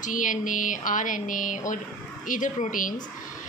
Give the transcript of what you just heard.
DNA, RNA or either proteins.